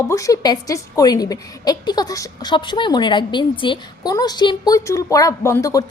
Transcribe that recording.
অবশ্যই প্যাচ টেস্ট করে নেবেন। একটি কথা সবসময় মনে রাখবেন যে কোনো শ্যাম্পুই চুল পড়া বন্ধ করতে